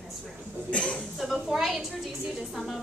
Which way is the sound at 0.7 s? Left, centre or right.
Left.